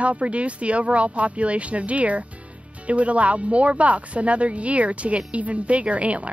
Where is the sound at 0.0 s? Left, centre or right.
Right.